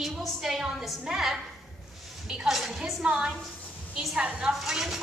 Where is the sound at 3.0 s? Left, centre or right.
Right.